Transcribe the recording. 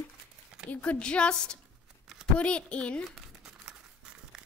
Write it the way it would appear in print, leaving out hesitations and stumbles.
You could just put it in.